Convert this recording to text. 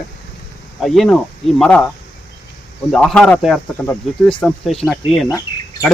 ಏನು ಈ ಮರ ಒಂದು ಆಹಾರ ತಯಾರಿಸ್ತಕ್ಕಂಥ ದ್ಯುತಿ ಸಂಶ್ಲೇಷಣಾ ಕ್ರಿಯೆಯನ್ನು.